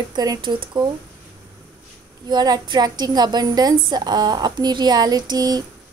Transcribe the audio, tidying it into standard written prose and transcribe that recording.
करें ट्रूथ को। You are attracting abundance. अपनी रियलिटी।